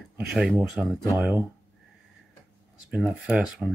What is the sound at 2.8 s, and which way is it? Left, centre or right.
Speech, centre.